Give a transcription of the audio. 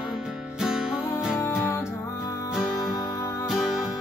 Hold on.